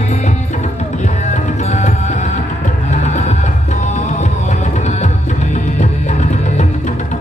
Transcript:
(no speech)